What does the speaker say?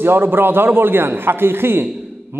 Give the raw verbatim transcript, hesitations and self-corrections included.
Yor birodar bo'lgan haqiqiy.